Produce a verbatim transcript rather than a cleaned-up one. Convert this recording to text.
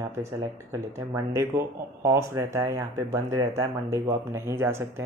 यहाँ पे सेलेक्ट कर लेते हैं। मंडे को ऑफ रहता है, यहाँ पे बंद रहता है, मंडे को आप नहीं जा सकते हैं।